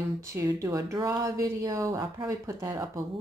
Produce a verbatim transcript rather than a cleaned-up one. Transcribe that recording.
To do a draw video. I'll probably put that up a